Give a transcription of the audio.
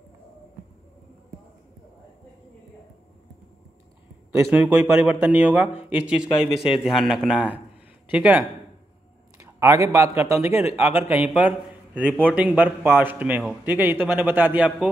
तो इसमें भी कोई परिवर्तन नहीं होगा, इस चीज़ का भी विशेष ध्यान रखना है, ठीक है। आगे बात करता हूँ, देखिए अगर कहीं पर reporting verb past में हो, ठीक है, ये तो मैंने बता दिया आपको।